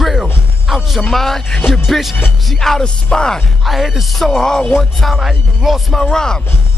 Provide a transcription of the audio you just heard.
Real, out your mind, your bitch, she out of spine. I hit it so hard one time I even lost my rhyme.